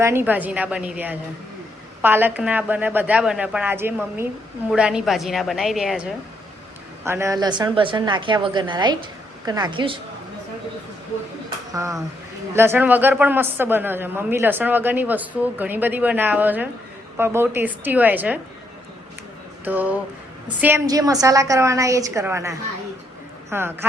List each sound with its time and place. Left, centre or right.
0.0 s a woman's voice: centre
11.7 s a woman's voice: centre
19.6 s a woman's voice: centre